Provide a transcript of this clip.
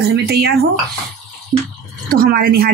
घर में तैयार हो। तो हमारे निहारी।